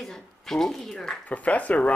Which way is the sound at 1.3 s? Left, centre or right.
Left.